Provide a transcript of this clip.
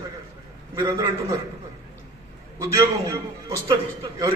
మీరందరూ అంటున్నారు ఉద్యోగం వస్తుంది. ఎవరికి?